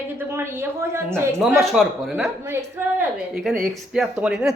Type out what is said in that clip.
কি তোমার ইয়ে হয়ে যাচ্ছে? না, 9 মাস হওয়ার পরে না। মানে এক্সপায়ার হয়ে যাবে। এখানে এক্সপায়ার তোমার এখানে।